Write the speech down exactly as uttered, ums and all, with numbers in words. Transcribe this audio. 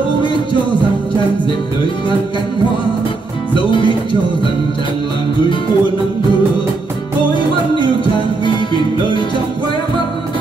Dẫu biết cho rằng chàng dệt đời ngàn cánh hoa, dẫu biết cho rằng chàng là người của nắng mưa, tôi vẫn yêu chàng vì biển đời trong khóe mắt.